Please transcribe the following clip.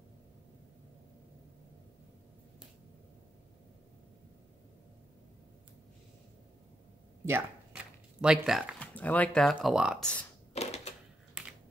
Yeah, like that. I like that a lot.